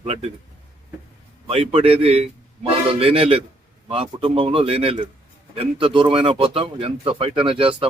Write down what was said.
Blood ఇది. భయపడేది మాలో లేనే లేదు, మా కుటుంబంలో లేనే లేదు. ఎంత దూరమైనా పోతాం, ఎంత ఫైట్ అయినా చేస్తాం.